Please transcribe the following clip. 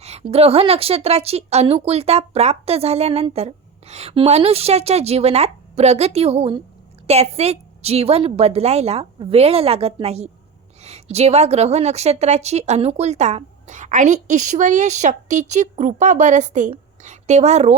ग्रह नक्षत्राची अनुकूलता प्राप्त झाल्यानंतर मनुष्याच्या जीवनात प्रगती होऊन त्याचे जीवन बदलायला वेळ लागत नाही. जेव्हा ग्रह नक्षत्राची अनुकूलता आणि ईश्वरीय शक्तीची कृपा बरसते, तेव्हा.